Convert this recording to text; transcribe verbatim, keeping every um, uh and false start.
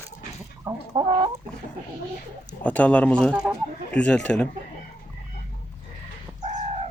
Hatalarımızı düzeltelim.